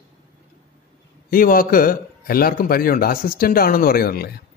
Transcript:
ഈ വാക്ക് എല്ലാവർക്കും പരിചയമുണ്ട്. അസിസ്റ്റന്റ് ആണെന്ന് പറയുന്നല്ലേ.